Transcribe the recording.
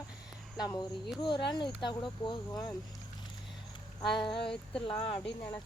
நம்ம ஒரு 20 ரூபான்னு விற்றா கூட போதும், அதனால் விற்றுடலாம் அப்படின்னு நினச்சேன்.